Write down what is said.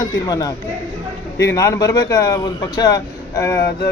ತೀರ್ಮಾನ ಆಗ್ತದೆ. ಈಗ ನಾನು ಬರಬೇಕಾ ಒಂದು ಪಕ್ಷ.